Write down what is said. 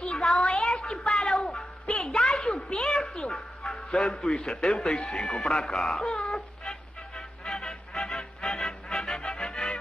Siga a oeste para o Pedágio Pêncil. 175 para cá.